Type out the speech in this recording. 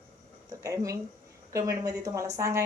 तर काय मी कमेंटमध्ये तुम्हाला सांगाय.